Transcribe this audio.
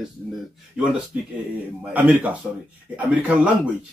You want to speak America, sorry, American language.